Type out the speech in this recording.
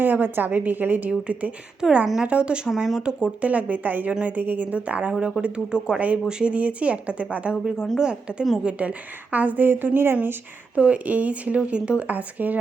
আবার যাবে বিকেলে ডিউটিতে, তো রান্নাটাও তো সময় মতো করতে লাগবে, তাই জন্য এদিকে কিন্তু তাড়াহুড়ো করে দুটো কড়াইয়ে বসিয়ে দিয়েছি, একটাতে বাঁধাকপির ঘন্ট, একটাতে মুগের ডাল। আজ যেহেতু নিরামিষ, তো এই ছিল কিন্তু আজকের।